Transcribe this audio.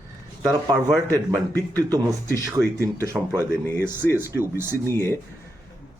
তারা পারভার্টেড, মানে বিকৃত মস্তিষ্ক এই তিনটে সম্প্রদায় নিয়ে, SC, ST, OBC নিয়ে।